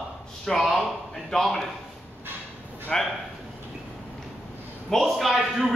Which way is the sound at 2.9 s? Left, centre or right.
Centre.